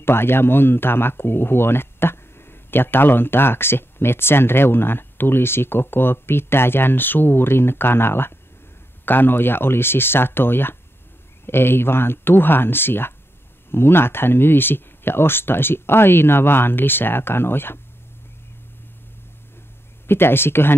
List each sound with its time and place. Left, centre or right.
0.0 s speech: left
20.1 s speech: left